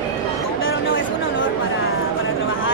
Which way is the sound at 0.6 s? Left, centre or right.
Left.